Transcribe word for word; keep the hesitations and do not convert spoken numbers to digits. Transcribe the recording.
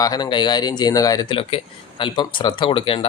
വാഹനം കൈകാര്യം ചെയ്യുന്ന കാര്യത്തിലൊക്കെ അല്പം ശ്രദ്ധ കൊടുക്കേണ്ട.